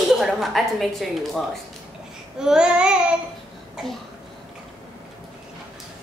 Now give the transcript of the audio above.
Hold on, I have to make sure you lost.